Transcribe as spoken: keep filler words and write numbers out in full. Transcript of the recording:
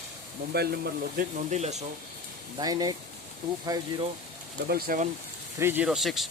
Mobile number નોંધી નોંધી લેશો, nine eight two five zero double seven three zero six.